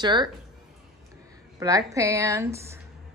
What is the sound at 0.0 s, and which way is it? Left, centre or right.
Speech, centre.